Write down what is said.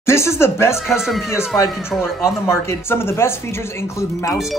This is the best custom PS5 controller on the market. Some of the best features include mouse